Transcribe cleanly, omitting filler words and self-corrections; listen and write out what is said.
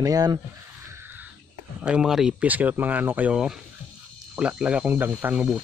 Na yan. Ay, yung mga ripis kayo at mga ano kayo. Wala talaga akong dangtan mabuti.